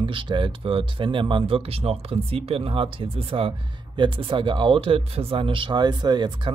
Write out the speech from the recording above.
Eingestellt wird. Wenn der Mann wirklich noch Prinzipien hat, jetzt ist er geoutet für seine Scheiße, jetzt kann